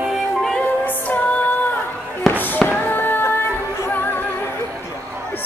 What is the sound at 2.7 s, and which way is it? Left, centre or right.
Music, left.